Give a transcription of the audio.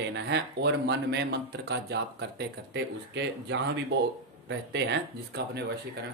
लेना है और मन में मंत्र का जाप करते करते उसके जहां भी वो रहते हैं जिसका अपने वशीकरण।